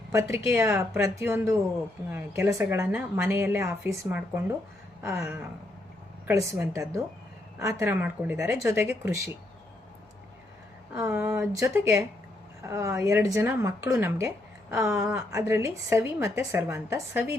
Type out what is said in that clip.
ಪತ್ರಿಕೆಯ ಪ್ರತಿಯೊಂದು ಕೆಲಸಗಳನ್ನು ಮನೆಯಲ್ಲೇ ಆಫೀಸ್ ಮಾಡಿಕೊಂಡು ಕಳಿಸುವಂಥದ್ದು, ಆ ಥರ ಮಾಡ್ಕೊಂಡಿದ್ದಾರೆ. ಜೊತೆಗೆ ಕೃಷಿ, ಜೊತೆಗೆ ಎರಡು ಜನ ಮಕ್ಕಳು ನಮಗೆ. ಅದರಲ್ಲಿ ಸವಿ ಮತ್ತು ಸರ್ವ ಅಂತ. ಸವಿ.